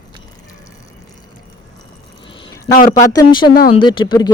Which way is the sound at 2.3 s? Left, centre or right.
Centre.